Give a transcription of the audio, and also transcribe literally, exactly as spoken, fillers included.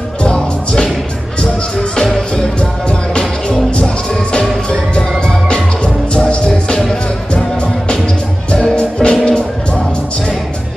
Touch this elephant dynamite. Touch this elephant dynamite. Touch this elephant dynamite. Everybody.